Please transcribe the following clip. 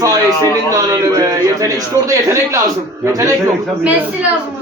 Ay senin de ananı be. Yetenek, işte orada yetenek lazım. Yetenek yok. Tabii ya. Messi lazım.